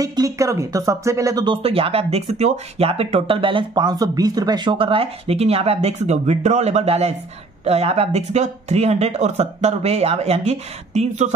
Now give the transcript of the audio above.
Click करोगे तो सबसे पहले तो दोस्तों यहाँ पे आप देख सकते हो यहाँ पे टोटल बैलेंस 520 रुपए शो कर रहा है, लेकिन यहाँ पे आप देख सकते हो विड्रॉलेबल बैलेंस यहाँ पे आप देख सकते हो 300 और 70 रुपए, यानी कि 370।